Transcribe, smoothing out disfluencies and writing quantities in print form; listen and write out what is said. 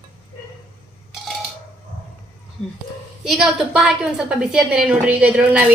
ಈಗ ತುಪ್ಪ ಹಾಕಿ ಒಂದು ಸ್ವಲ್ಪ ಬಿಸಿ ಆದ್ಮೇಲೆ ನೋಡ್ರಿ, ಈಗ ಇದ್ರೊಳಗೆ ನಾವು.